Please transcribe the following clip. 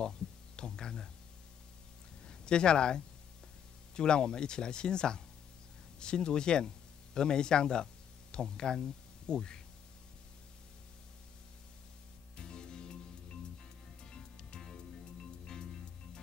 桶柑了。接下来，就让我们一起来欣赏新竹县峨眉乡的桶柑物语。